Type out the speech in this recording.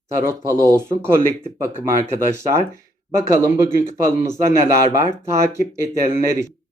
Tarot falı olsun. Kolektif bakım arkadaşlar. Bakalım bugünkü falımızda neler var. Takip edenler için.